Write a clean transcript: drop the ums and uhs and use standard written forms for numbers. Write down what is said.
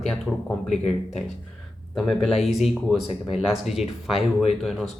ત્યાં થોડુંક કોમ્પ્લિકેટેડ થાય છે. તમે પહેલાં એ શીખવું હશે કે ભાઈ, લાસ્ટ ડિજિટ 5 હોય તો એનો.